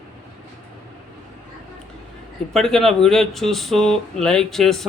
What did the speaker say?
ఇప్పటికైనా వీడియో చూస్తూ లైక్ చేస్తూ.